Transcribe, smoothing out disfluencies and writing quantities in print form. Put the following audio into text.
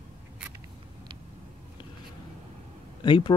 April.